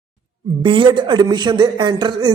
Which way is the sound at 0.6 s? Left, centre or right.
Centre.